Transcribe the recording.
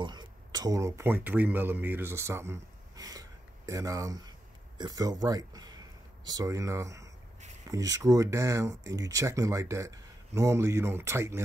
Total 0.3 millimeters or something, and it felt right. So, you know, when you screw it down and you checking it like that, normally you don't tighten it.